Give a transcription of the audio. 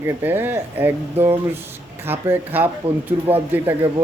কেটে একদম খাপে খাপ পঞ্চুর বাপ যেটাকে।